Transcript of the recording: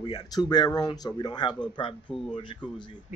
We got a 2-bedroom, so we don't have a private pool or jacuzzi.